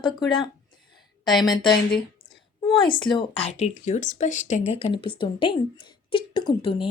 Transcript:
కూడా. టైం ఎంత అయింది? వాయిస్లో యాటిట్యూడ్ స్పష్టంగా కనిపిస్తుంటే తిట్టుకుంటూనే.